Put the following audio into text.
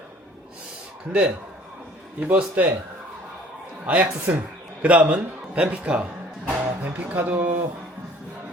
근데 입었을 때 아약스 승. 그 다음은 벤피카. 벤피카도.